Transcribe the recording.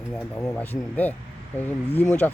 그냥 너무 맛있는데, 지금 이모작.